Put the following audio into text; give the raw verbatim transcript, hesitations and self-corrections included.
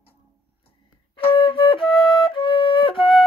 (no speech)